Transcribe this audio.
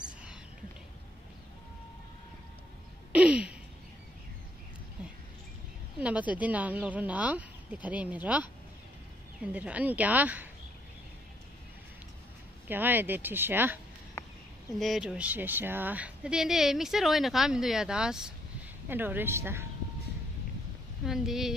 རྣམ་པ་ཚོ་འདི་ནང་ཀློག་རོགས་གནང་། འདི་ག་རེ་ཡིན་མིན་ར། འདི་ར་ཨ་ནི་རྒྱ་གར་ཡ་དེ་བྲིས་ཤག་འདི་འགྲོ་ཤེས་ཤག་ད་དེ་འདི་དམིགས་བསལ་རོ་ཡིན་ན་གང་མི་འདུག་ཡ་ད། ཨེ་འགྲོ་རེད་ཤག་ད། འདི།